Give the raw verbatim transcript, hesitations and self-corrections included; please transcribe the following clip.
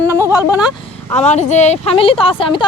নামও বলবো না, আমার যে ফ্যামিলি তো আছে, আমি তো।